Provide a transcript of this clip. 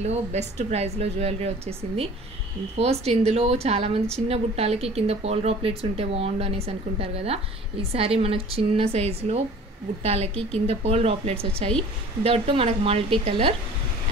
Best ప్రైస్లో jewellery వచ్చేసింది. First ఇందులో చాలామంది చిన్న బుట్టాలకి కింద పర్ల్ డ్రాప్లెట్స్ ఉంటే బాగుండు అనేసి అనుకుంటారు కదా. ఈసారి మనకు చిన్న సైజులో బుట్టాలకి కింద పర్ల్ డ్రాప్లెట్స్ వచ్చాయి. దట్ మనకు మల్టీ కలర్.